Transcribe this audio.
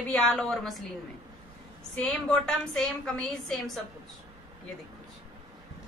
भी all over muslin में, same bottom, same कमीज, सेम सब कुछ। ये देखो जी।